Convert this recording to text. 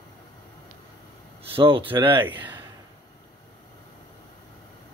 So today,